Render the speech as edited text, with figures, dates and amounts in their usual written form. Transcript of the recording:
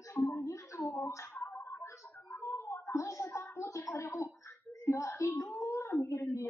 Ngomong gitu. Makanya saya takut tiap hari aku nggak tidur mikirin dia.